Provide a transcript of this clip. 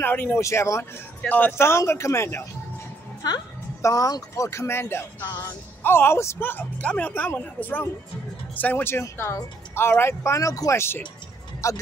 I already know what you have on. Thong or commando? Huh? Thong or commando? Thong. Oh, I was wrong. Got me on that one. I was wrong. Same with you? Thong. All right, final question. A